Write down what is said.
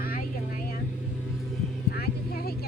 ตายยังไงอะ ตายก็แค่ให้แก